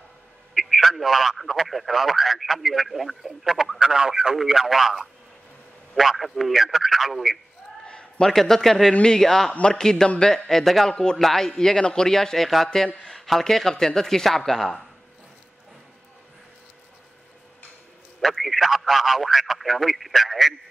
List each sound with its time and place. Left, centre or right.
0.6 s speech: centre
3.8 s speech: centre
4.4 s speech: centre
7.8 s a sound: left
8.2 s speech: centre
9.5 s a man's voice: left
10.5 s speech: centre
18.2 s speech: centre